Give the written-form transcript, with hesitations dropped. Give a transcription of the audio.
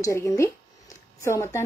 జరిగింది. సో మొత్తానికి.